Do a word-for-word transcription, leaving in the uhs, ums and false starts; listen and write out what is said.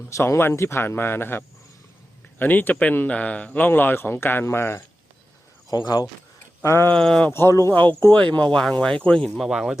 สองวันที่ผ่านมานะครับ อันนี้จะเป็นอ่าร่องรอยของการมา ของเขา อาพอลุงเอากล้วยมาวางไว้กล้วยหินมาวางไว้